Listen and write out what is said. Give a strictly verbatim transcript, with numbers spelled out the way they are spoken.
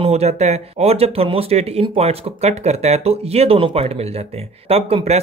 हो जाता है और जब थर्मोस्टेट इन पॉइंट्स को कट करता है तो ये दोनों पॉइंट मिल जाते हैं। तब कंप्रेस।